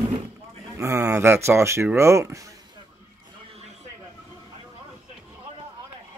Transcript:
That's all she wrote.